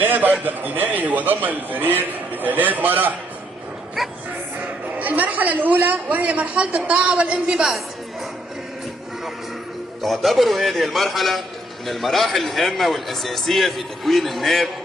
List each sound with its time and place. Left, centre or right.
0.0 s a man's voice: right
4.9 s a man's voice: right; by 7.7 s centre
10.0 s a man's voice: centre